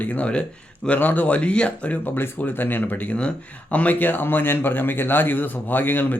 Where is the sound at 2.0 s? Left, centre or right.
Left.